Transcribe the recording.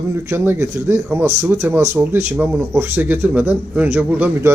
Dükkanına getirdi ama sıvı teması olduğu için ben bunu ofise getirmeden önce burada müdahale